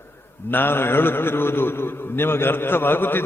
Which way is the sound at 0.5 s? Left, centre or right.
Left.